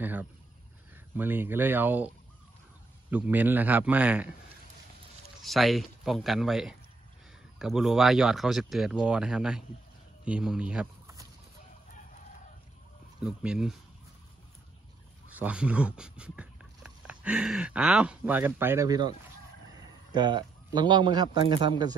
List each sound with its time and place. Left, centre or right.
0.0 s speech: centre
5.4 s speech: centre
13.2 s speech: centre
15.2 s a man's voice: centre